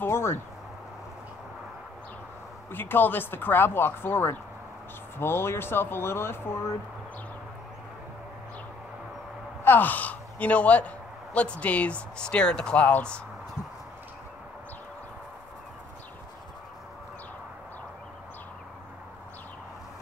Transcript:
Forward. We could call this the crab walk forward. Just pull yourself a little bit forward. Ah, you know what? Let's daze, stare at the clouds.